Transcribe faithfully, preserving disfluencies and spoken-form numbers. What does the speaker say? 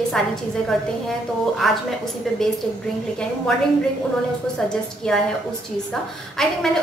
ये सारी चीज़ें करते हैं। तो आज मैं उसी पे बेस्ड एक ड्रिंक लेके आई हूँ। मॉर्निंग ड्रिंक उन्होंने उसको सजेस्ट किया है उस चीज़ का। I think मैंने।